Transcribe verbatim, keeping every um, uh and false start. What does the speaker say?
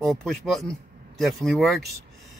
Or push button definitely works.